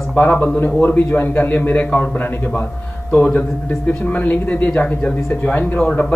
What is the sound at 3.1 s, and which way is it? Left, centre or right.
Speech, left.